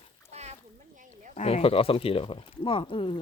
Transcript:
ปลาผุนมันใหญ่แล้ว ข้อยก็เอาซ้ำทีแล้วข้อย บ่เออ